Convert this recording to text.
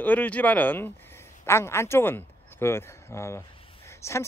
얼을 지반은 땅 안쪽은